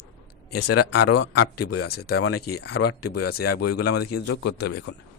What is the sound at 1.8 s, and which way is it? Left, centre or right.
Speech, left.